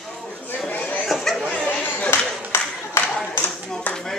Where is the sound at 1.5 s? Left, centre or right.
Centre.